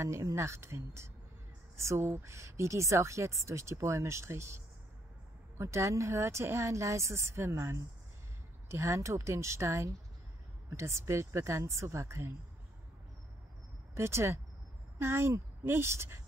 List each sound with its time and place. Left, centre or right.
0.0 s a woman's voice: right
5.6 s speech: right
13.9 s a woman's voice: right